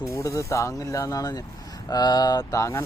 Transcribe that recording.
ചൂട് താങ്ങില്ല എന്നാണ്, താങ്ങാൻ.